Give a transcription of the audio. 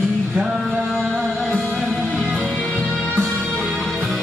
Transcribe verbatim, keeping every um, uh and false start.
から。